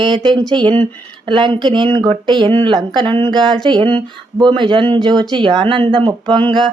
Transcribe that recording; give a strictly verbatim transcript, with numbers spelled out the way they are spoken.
తెంచియున్ లంకినిన్ గొట్టియున్ లంకనున్ గాల్చియున్ భూమిజన్ జూచి యానందముప్పొంగ.